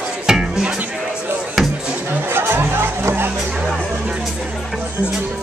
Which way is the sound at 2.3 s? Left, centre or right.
Right.